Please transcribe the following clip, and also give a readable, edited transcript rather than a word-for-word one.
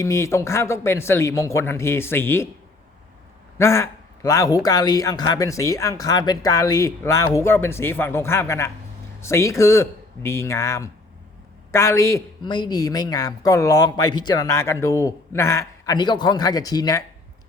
มีตรงข้ามต้องเป็นสิริมงคลทันทีสี นะฮะราหูกาลีอังคารเป็นสีอังคารเป็นกาลีราหูก็เป็นสีฝั่งตรงข้ามกันอะ สีคือดีงาม กาลีไม่ดีไม่งามก็ลองไปพิจารณากันดูนะฮะอันนี้ก็ค่อนข้างจะชี้แนะ